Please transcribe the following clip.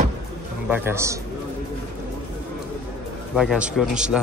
Bagaj. Bagaj ko'rinishlari.